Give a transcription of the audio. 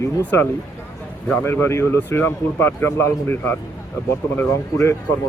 ইউনুস আলী, গ্রামের বাড়ি হলো শ্রীরামপুর, পাটগ্রাম, লালমনিরহাট, বর্তমানে রংপুরে কর্মরত।